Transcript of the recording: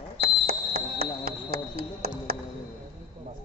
আমার সহ তুলে।